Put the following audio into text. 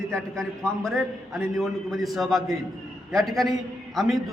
त्या ठिकाणी फॉर्म भरेल आणि निवडणुकीमध्ये सहभाग घेईल. या ठिकाणी आम्ही.